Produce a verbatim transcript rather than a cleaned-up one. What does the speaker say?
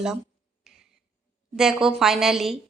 দেখো ফাইনালি।